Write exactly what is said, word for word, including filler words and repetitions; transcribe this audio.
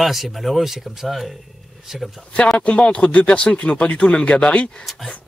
C'est malheureux, c'est comme ça, c'est comme ça. Faire un combat entre deux personnes qui n'ont pas du tout le même gabarit,